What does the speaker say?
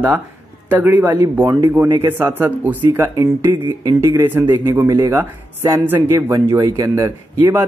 तगड़ी वाली बॉन्डिंग होने के साथ साथ उसी का इंटीग्रेशन देखने को मिलेगा सैमसंग के वन UI के अंदर। ये बात।